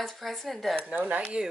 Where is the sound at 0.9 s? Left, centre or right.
Right.